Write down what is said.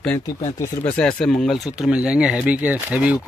35-35 रुपये से ऐसे मंगलसूत्र मिल जाएंगे, हैवी के हैवी।